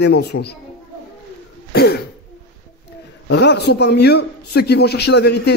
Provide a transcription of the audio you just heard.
Des mensonges. Rares sont parmi eux ceux qui vont chercher la vérité.